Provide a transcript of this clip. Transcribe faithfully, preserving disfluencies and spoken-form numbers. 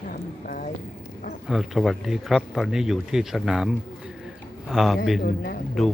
เอ่อสวัสดีครับ ตอนนี้อยู่ที่สนาม อ่าบินดู